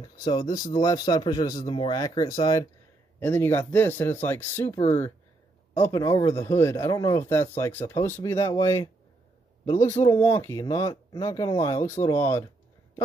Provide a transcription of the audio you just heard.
So this is the left side. I'm pretty sure this is the more accurate side. And then you got this, and it's like super up and over the hood. I don't know if that's like supposed to be that way, but it looks a little wonky. Not gonna lie, it looks a little odd.